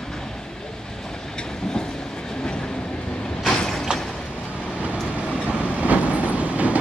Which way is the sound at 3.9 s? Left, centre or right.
Centre.